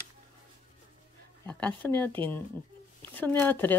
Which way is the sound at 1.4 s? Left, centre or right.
Centre.